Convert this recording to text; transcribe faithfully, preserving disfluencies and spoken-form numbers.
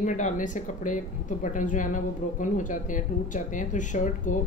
में डालने से कपड़े तो बटन जो है ना वो ब्रोकन हो जाते हैं, टूट जाते हैं। तो शर्ट को।